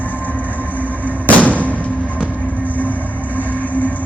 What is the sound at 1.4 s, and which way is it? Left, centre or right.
Music, left.